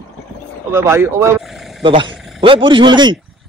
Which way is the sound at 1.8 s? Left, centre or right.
Centre.